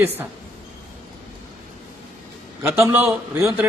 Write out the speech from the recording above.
చేస్తారు. గతంలో రేవంత్ రెడ్డి.